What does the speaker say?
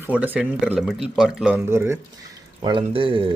லீஃபோட சென்டரில் மிடில் பார்ட்டில் வந்து ஒரு வளர்ந்து.